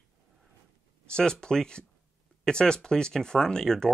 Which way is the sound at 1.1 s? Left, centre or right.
Left.